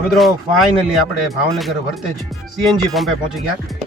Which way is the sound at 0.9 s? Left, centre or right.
Centre.